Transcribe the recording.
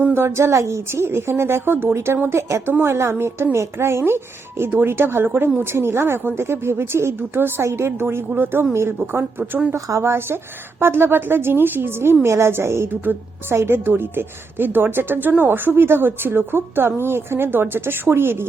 দরজা লাগিয়েছি। এখানে দেখো দড়িটার মধ্যে এত ময়লা, আমি একটা ন্যাকড়া এনে এই দড়িটা ভালো করে মুছে নিলাম। এখন থেকে ভেবেছি এই দুটো সাইডের দড়িগুলোতেও মেলবো, কারণ প্রচন্ড হাওয়া আসে, পাতলা পাতলা জিনিস ইজিলি মেলা যায় এই দুটো সাইডের দড়িতে। তো এই দরজাটার জন্য অসুবিধা হচ্ছিল খুব, তো আমি এখানে দরজাটা সরিয়ে দিই।